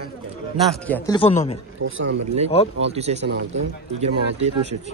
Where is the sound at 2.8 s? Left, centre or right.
Centre.